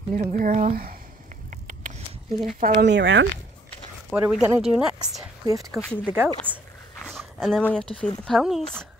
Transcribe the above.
Little girl, you gonna follow me around? What are we gonna do next? We have to go feed the goats. And then we have to feed the ponies.